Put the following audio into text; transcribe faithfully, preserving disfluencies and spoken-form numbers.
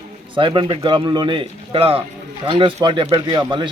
సాయిబన్పేట గ్రామంలోని ఇక్కడ కాంగ్రెస్ పార్టీ అభ్యర్థిగా మల్లేష్.